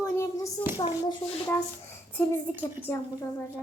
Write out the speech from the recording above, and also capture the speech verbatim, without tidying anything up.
Oynayabilirsiniz. Ben de şöyle biraz temizlik yapacağım buraları.